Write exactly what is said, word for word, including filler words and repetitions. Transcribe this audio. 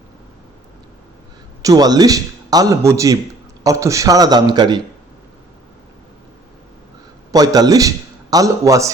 চুয়াল্লিশ আল মুজিব অর্থ সাড়া দানকারী। পঁয়তাল্লিশ আল ওয়াসি।